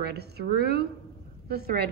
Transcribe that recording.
Thread through the thread.